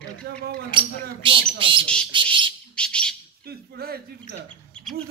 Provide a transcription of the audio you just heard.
بچه ما ولدم سره پوخ ساتم. پړای چیرته؟ موږ.